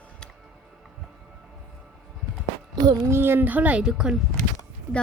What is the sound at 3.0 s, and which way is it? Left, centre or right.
Speech, right.